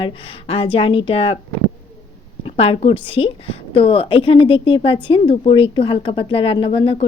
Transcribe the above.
জার্নিটা পার করছি। তো এখানে দেখতেই পাচ্ছেন দুপুরে একটু হালকা পাতলা রান্নাবান্না।